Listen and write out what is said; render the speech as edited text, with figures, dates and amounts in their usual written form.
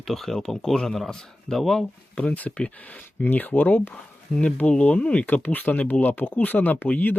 Фітохелпом кожен раз давав. В принципі, ні хвороб не було. Ну і капуста не була покусана, поїдена.